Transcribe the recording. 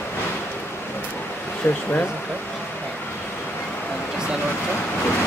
শেষ ভাই। হ্যাঁ, এটা সালোয়ারটা।